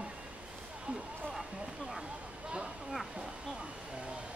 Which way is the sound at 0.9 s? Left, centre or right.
Right.